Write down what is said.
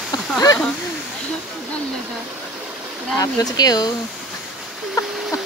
हातको चाहिँ के हो?